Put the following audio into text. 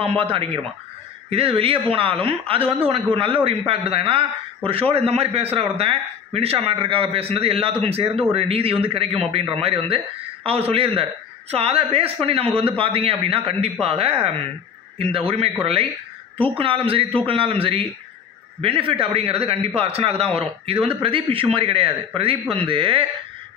பார்த்து அடங்கிருவான். இதே வெளியே போனாலும் அது வந்து உனக்கு ஒரு நல்ல ஒரு இம்பேக்ட் தான். ஏன்னா ஒரு ஷோவில் இந்த மாதிரி பேசுகிற ஒருத்தன் வினிஷா மேட்டருக்காக பேசுனது எல்லாத்துக்கும் சேர்ந்து ஒரு நீதி வந்து கிடைக்கும் அப்படின்ற மாதிரி வந்து அவர் சொல்லியிருந்தார். ஸோ அதை பேஸ் பண்ணி நமக்கு வந்து பார்த்தீங்க அப்படின்னா கண்டிப்பாக இந்த உரிமை குரலை தூக்குனாலும் சரி தூக்கலனாலும் சரி பெனிஃபிட் அப்படிங்கிறது கண்டிப்பாக அர்ச்சனாவுக்கு தான் வரும். இது வந்து பிரதீப் இஷ்யூ மாதிரி கிடையாது. பிரதீப் வந்து